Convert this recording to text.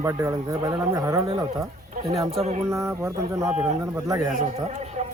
बाड्डेवाल्यांचा बैलाला आम्ही हरवलेला होता. त्यांनी आमचा बघून ना परत आमचं नाव फिरवून त्यांना बदला घ्यायचा होता.